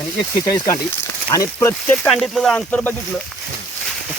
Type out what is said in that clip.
41 कांडी आणि प्रत्येक कांडीतलं जर अंतर बघितलं.